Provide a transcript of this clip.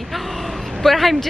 But I'm